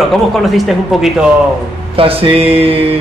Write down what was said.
¿Cómo os conociste un poquito? Casi.